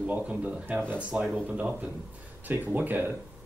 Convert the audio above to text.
Welcome to have that slide opened up and take a look at it.